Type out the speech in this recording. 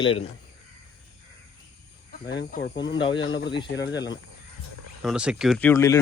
എന്തായാലും കുഴപ്പമൊന്നും ഉണ്ടാവില്ല എന്നുള്ള പ്രതീക്ഷയിലാണ് ചെല്ലണം. നമ്മുടെ സെക്യൂരിറ്റി ഉള്ളിൽ.